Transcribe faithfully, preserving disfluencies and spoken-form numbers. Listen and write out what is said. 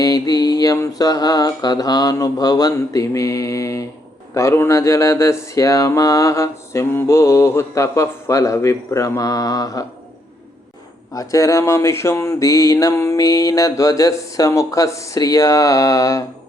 నేదీయం సహ కథానుభవంతి మే. తరుణజలదశ్యామాః శంభోః తపఃఫలవిభ్రమాః. అచరమమిషుం దీనం మీనధ్వజస్సముఖశ్రియా.